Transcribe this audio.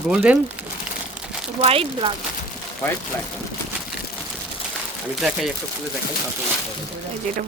Golden, white black. White black. আমি দেখাই, একটা খুলে দেখাই, তারপর বুঝতে পারবেন। এই যে এটা।